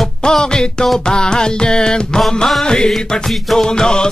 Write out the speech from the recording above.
Porito balen. Mama e partito.